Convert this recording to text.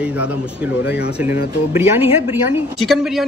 ज़्यादा मुश्किल हो रहा है यहाँ से लेना। तो बिरयानी है, बिरयानी, चिकन बिरयानी।